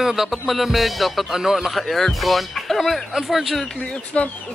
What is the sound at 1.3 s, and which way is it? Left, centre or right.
Speech, centre.